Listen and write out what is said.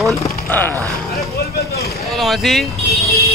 বলো মাসি।